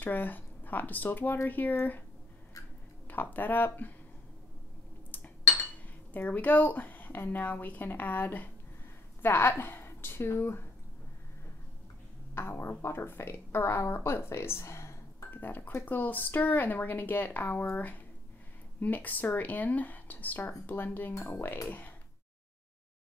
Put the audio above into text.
Extra hot distilled water here. Top that up. There we go. And now we can add that to our water phase, or our oil phase. Give that a quick little stir, and then we're going to get our mixer in to start blending away.